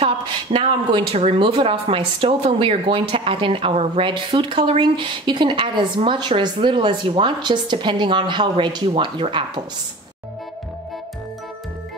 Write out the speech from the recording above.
Now I'm going to remove it off my stove and we are going to add in our red food coloring. You can add as much or as little as you want, just depending on how red you want your apples.